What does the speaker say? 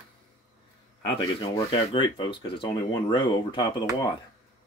I think it's going to work out great, folks, because it's only one row over top of the wad.